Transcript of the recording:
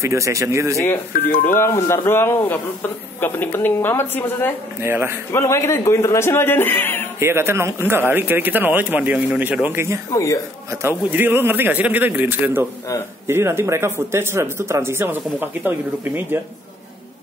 Video session gitu sih. Iya, video doang, bentar doang, nggak penting-penting amat sih maksudnya. Iyalah. Cuma lumayan kita go internasional aja nih. Iya, katanya enggak kali, kita nongolnya cuma di yang Indonesia doang kayaknya. Emang iya? Atau gue. Jadi lu ngerti gak sih, kan kita green screen tuh. Jadi nanti mereka footage, terus habis itu transisi langsung ke muka kita lagi duduk di meja.